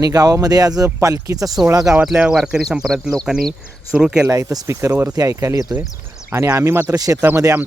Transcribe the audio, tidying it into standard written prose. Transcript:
आणि गावामध्ये आज पालखीचा सोहळा गावातल्या वारकरी संप्रदायात लोकांनी सुरू केला आहे. तर स्पीकरवरती ऐकायला येतोय आणि आम्ही मात्र शेतामध्ये.